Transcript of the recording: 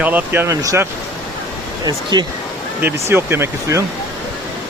Halat gelmemişler. Eski debisi yok demek ki suyun.